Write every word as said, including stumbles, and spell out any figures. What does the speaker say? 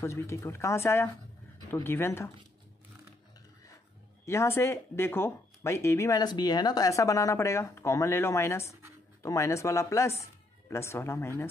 B के equal. कहाँ से आया? तो गिवन था। यहाँ से देखो भाई, A B minus B है ना, तो ऐसा बनाना पड़ेगा, कॉमन ले लो माइनस, तो माइनस वाला प्लस, प्लस वाला माइनस।